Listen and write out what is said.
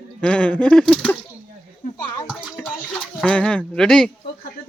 হ্যাঁ, রেডি।